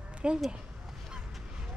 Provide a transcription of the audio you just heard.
Gel gel.